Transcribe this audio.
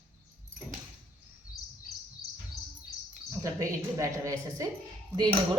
ఇట్లా ఇడ్లీ బ్యాటర్ వేసేసి దీన్ని కూడా.